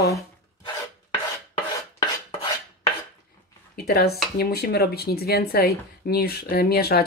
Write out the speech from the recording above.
I teraz nie musimy robić nic więcej niż mieszać.